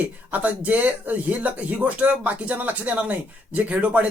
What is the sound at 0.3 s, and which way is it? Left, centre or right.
Speech, right.